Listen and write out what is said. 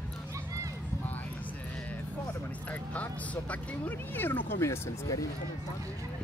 Mas é foda, mano. Startup só tá queimando dinheiro no começo. Eles querem começar a ver.